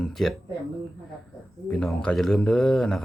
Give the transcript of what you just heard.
17 แต้มหนึ่งนะครับ พี่น้องก็อย่าลืมเด้อนะ